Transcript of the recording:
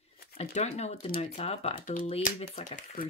I don't know what the notes are, but I believe it's like a fruity.